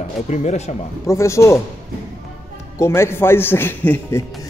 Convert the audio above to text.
É o primeiro a chamar. Professor, como é que faz isso aqui?